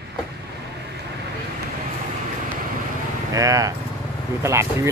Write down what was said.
เนี่ยอยู่ตลาดชีวิ